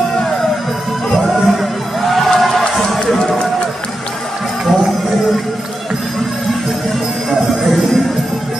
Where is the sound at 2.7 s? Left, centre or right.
Centre.